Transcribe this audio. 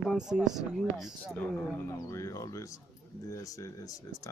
Disturbances, youths? No. We always, there's a